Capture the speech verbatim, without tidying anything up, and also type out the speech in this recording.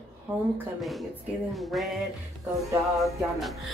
Homecoming. It's giving red, go dog, y'all know.